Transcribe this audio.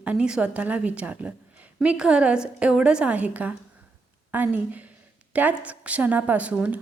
आणि स्वतःला विचारलं, मी खरंच एवढंच आहे का? आणि त्याच क्षणापासून.